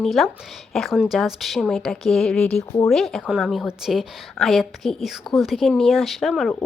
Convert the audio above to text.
নিলাম। এখন just সেমাইটাকে ready করে এখন আমি হচ্ছে আয়াতকে স্কুল থেকে নিয়ে আসলাম। আর